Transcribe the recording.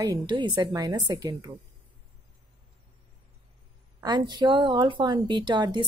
Into z minus second row. And here alpha and beta are the